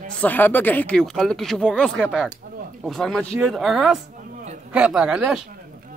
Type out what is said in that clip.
الصحابة كيحكيو قال لك يشوفوا الراس كيطير، وصار ماشي الراس كيطير. علاش؟